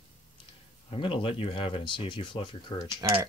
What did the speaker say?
I'm going to let you have it and see if you fluff your courage. All right.